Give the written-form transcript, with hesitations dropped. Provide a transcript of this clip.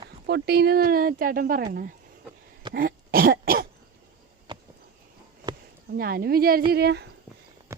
പൊട്ടീന്നാണ് ചേട്ടൻ പറയണേ. ഞാനും വിചാരിച്ചില്ല.